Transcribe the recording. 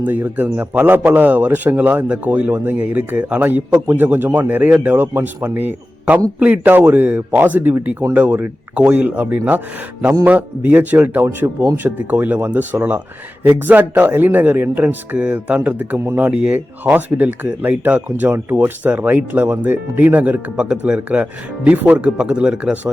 வந்து இருக்குதுங்க. பல பல வருஷங்களாக இந்த கோயில் வந்து இங்கே இருக்குது. ஆனால் இப்போ கொஞ்சம் கொஞ்சமாக நிறைய டெவலப்மெண்ட்ஸ் பண்ணி கம்ப்ளீட்டாக ஒரு பாசிட்டிவிட்டி கொண்ட ஒரு கோயில் அப்படின்னா நம்ம BHEL township ஓம் சக்தி கோயிலை வந்து சொல்லலாம். எக்ஸாக்டாக எலிநகர் என்ட்ரன்ஸ்க்கு தாண்டறதுக்கு முன்னாடியே ஹாஸ்பிட்டலுக்கு லைட்டாக கொஞ்சம் டுவர்ட்ஸ் the ரைட்டில் வந்து டி நகருக்கு பக்கத்தில் இருக்கிற D4க்கு பக்கத்தில் இருக்கிற.